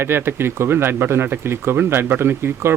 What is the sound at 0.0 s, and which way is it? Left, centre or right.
Speech, right.